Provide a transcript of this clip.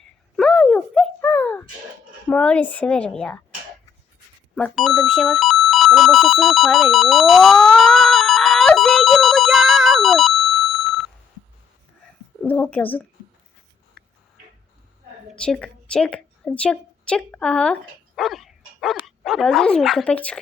Mario. Hey, Mario severim ya. Bak burada bir şey var. Böyle basıyorsunuz, para veriyor. Oo, zengin olacağım. Dog yazın. Çık çık. Hadi çık çık. Aha bak. Gördünüz mü, köpek çıkıyor.